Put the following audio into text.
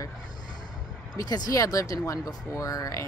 Because he had lived in one before.